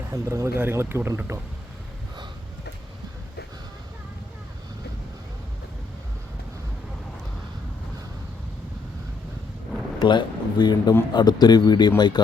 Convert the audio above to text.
യന്ത്രങ്ങൾ കാര്യങ്ങളൊക്കെ ഇവിടെ ഉണ്ട് കേട്ടോ. വീണ്ടും അടുത്തൊരു വീഡിയോയുമായി.